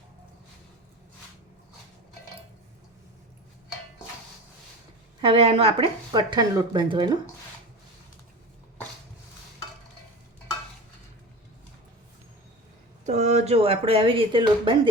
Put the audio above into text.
હવે આનો આપણે કઠણ લોટ બાંધવાનો. તો જો આપણે આવી રીતે લોટ બાંધી.